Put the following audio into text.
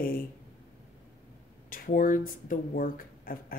Towards the work of